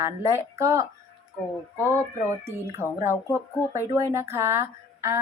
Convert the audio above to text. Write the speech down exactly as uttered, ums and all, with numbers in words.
และก็โกโก้โปรตีนของเราควบคู่ไปด้วยนะคะ